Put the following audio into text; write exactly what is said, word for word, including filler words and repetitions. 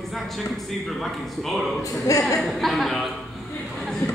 He's not checking to see if they're liking his photos. I'm not.